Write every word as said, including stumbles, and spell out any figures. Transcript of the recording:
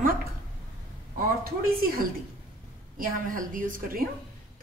नमक और थोड़ी सी हल्दी, यहाँ मैं हल्दी यूज़ कर रही हूँ।